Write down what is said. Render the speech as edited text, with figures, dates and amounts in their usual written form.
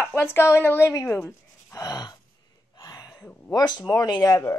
Let's go in the living room. Worst morning ever.